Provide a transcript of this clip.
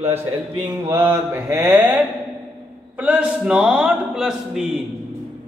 Plus helping verb had plus not plus been.